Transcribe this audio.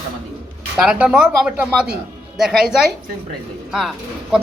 তার একটা নর, বামেরটা মাদি, দেখাই যায়। Same price. হ্যাঁ। কত?